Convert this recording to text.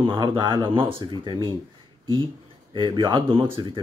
النهارده على نقص فيتامين اي. بيعد نقص فيتامين.